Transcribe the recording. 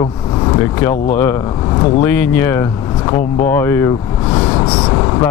Aquela linha de comboio.